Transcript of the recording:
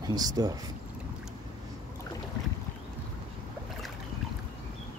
And stuff.